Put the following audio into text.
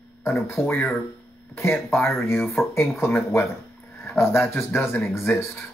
An employer can't fire you for inclement weather. That just doesn't exist.